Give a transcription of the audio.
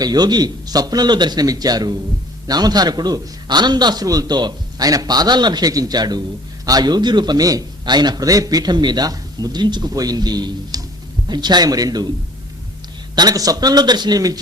యోగి స్వప్నంలో దర్శనమిచ్చారు. నామధారకుడు ఆనందాశ్రువులతో ఆయన పాదాలను అభిషేకించాడు. ఆ యోగి రూపమే ఆయన హృదయ పీఠం మీద ముద్రించుకుపోయింది. అధ్యాయము 2. తనకు స్వప్నంలో దర్శనమిచ్చిన.